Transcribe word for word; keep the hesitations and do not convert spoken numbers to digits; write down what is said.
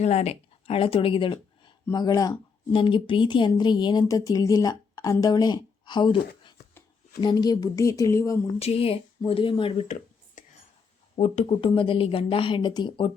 ಲಾರೆ ಅಳತೊಡಗಿದಳು. ಮಗಳ, ನನಗೆ ಪ್ರೀತಿ ಅಂದರೆ ಏನಂತ ತಿಳಿದಿಲ್ಲ ಅಂದವಳೇ ಹೌದು. ನನಗೆ ಬುದ್ಧಿ ತಿಳಿಯುವ ಮುಂಚೆಯೇ ಮದುವೆ ಮಾಡಿಬಿಟ್ರು. ಒಟ್ಟು ಕುಟುಂಬದಲ್ಲಿ ಗಂಡ ಹೆಂಡತಿ.